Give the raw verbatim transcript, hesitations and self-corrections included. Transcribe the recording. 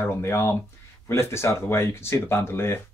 On the arm. If we lift this out of the way, you can see the bandolier.